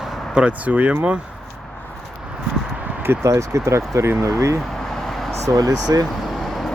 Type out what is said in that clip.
Працюємо. Китайські трактори нові, соліси.